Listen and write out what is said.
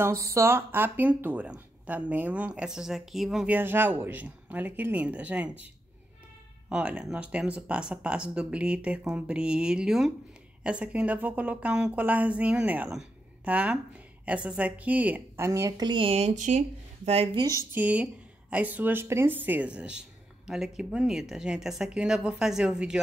São só a pintura. Também vão, essas aqui vão viajar hoje. Olha que linda, gente. Olha, nós temos o passo a passo do glitter com brilho. Essa aqui eu ainda vou colocar um colarzinho nela, tá? Essas aqui, a minha cliente vai vestir as suas princesas. Olha que bonita, gente. Essa aqui eu ainda vou fazer o vídeo.